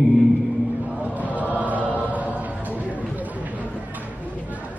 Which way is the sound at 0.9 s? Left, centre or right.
Right.